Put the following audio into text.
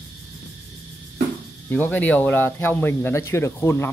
Chỉ có cái điều là theo mình là nó chưa được khôn lắm.